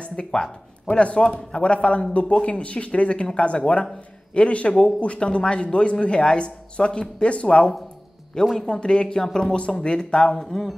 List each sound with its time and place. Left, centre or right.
0.0 s a man's voice: left
10.4 s speech: centre